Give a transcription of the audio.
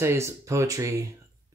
Today's poetry.